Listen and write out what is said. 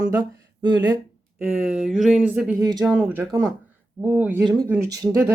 Böyle yüreğinizde bir heyecan olacak ama bu 20 gün içinde de.